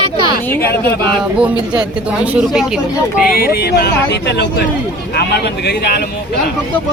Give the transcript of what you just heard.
आणि बोंबील जे आहेत ते 200 रुपये किलो. ते रे बाबा, ते तर लवकर आम्हाला पण घरी जायला मोकळा.